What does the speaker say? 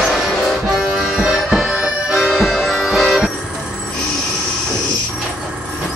(no speech)